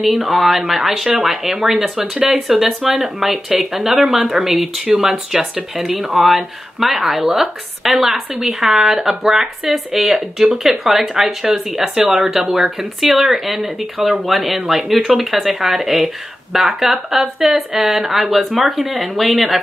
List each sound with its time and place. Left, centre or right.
0.0 s speech: centre
2.3 s speech: centre